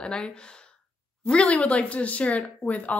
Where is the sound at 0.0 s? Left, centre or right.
Centre.